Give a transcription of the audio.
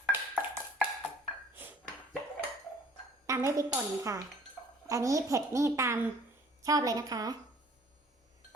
ตามด้วยพริกป่นค่ะ อันนี้เผ็ดนี่ตามชอบเลยนะคะ